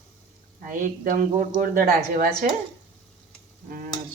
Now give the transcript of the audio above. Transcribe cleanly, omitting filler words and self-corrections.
આ એકદમ ગોળ ગોળ દડા જેવા છે.